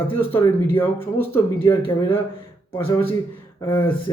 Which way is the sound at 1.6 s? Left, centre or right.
Centre.